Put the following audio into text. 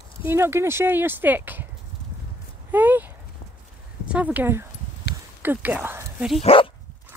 You're not going to share your stick? Hey? Let's have a go. Good girl. Ready?